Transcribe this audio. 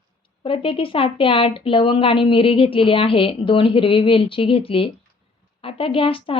प्रत्येकी 7 ते 8 लवंग आणि मिरी घेतलेली आहे. 2 हिरवी वेलची घेतली. आता गॅस